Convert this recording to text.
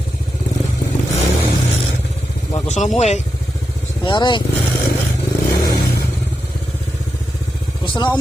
Ba, gusto na umuwi. Mayari. Gusto na.